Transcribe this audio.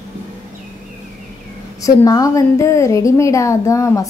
So நான் வந்து ரெடிமேடாக தான்.